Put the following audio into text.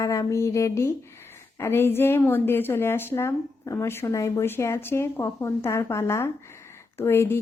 আর আমি রেডি। আর এই যে মন্দিরে চলে আসলাম, আমার সোনাই বসে আছে, কখন তার পালা। তো এইদিকে।